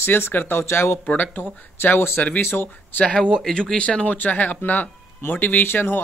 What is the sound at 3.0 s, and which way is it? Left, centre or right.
Speech, centre.